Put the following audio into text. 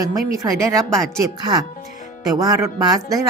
ไม่มีใครได้รับบาดเจ็บค่ะ แต่ว่ารถบัสได้